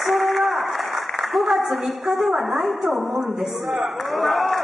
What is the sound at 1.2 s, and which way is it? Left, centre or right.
A woman's voice, centre.